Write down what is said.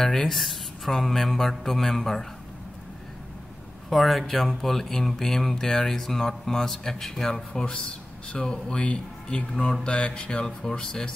Varies from member to member. For example, in beam there is not much axial force, so we ignore the axial forces.